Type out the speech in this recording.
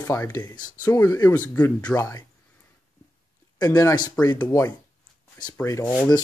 5 days. So it was good and dry. And then I sprayed the white. I sprayed all this.